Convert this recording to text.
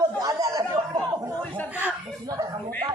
Ana lang.